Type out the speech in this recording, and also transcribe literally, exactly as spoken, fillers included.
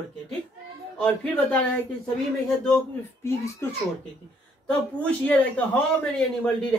के, ठीक। और फिर बता रहा है कि सभी में है दो पिग्स को छोड़ के। तो पूछ ये रहा है कि how many animal did.